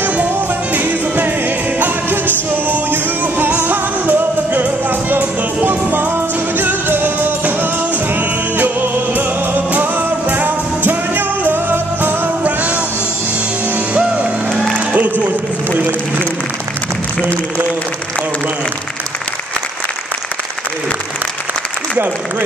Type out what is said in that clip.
Woman needs a man. I can show you how. I love the girl, I love the woman. Turn your love around. Turn your love around. Turn your love around. Woo! Little George Benson for you, ladies and gentlemen. Turn your love around. Hey, these guys are great.